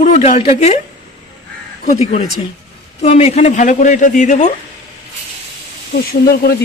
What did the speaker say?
পুরো ডালটাকে ক্ষতি করেছে। তো আমি এখানে ভালো করে এটা দিয়ে দেবো, খুব সুন্দর করে।